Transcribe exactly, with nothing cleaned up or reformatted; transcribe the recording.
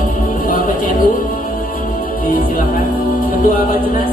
Ketua P C N U, disilakan. Ketua Bajnas.